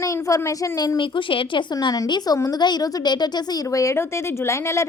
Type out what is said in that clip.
Information నేను మీకు share చేస్తున్నానండి. సో ముందుగా ఈరోజు డేట్ వచ్చేసి 27వ తేదీ జూలై నెల.